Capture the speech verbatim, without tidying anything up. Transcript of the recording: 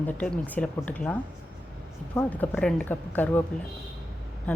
வந்துட்டு மிக்சியில் போட்டுக்கலாம். இப்போது அதுக்கப்புறம் ரெண்டு கப்பு கருவேப்பிலை.